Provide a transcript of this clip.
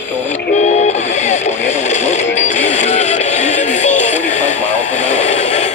Storm capable of producing a tornado was located near Union, moving east at 45 miles an hour.